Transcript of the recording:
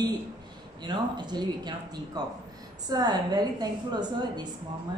You know, actually we cannot think of. So I'm very thankful also at this moment.